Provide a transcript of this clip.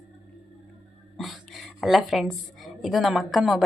ಅಲ್ಲ ಫ್ರೆಂಡ್ಸ್, ಇದು ನಮ್ಮ ಅಕ್ಕನ ಮೊಬೈಲ್.